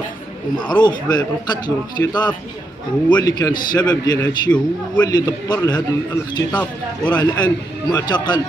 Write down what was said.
ومعروف بالقتل والاختطاف، هو اللي كان السبب ديال هذا الشيء، هو اللي دبر لهذا الاختطاف، وراه الآن معتقل.